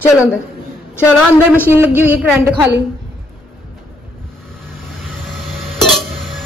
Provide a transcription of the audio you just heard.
चलो अंदर, चलो अंदर, मशीन लगी हुई है, करंट खाली।